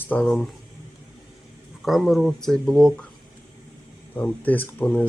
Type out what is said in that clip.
Ставимо в камеру цей блок, там тиск понизу.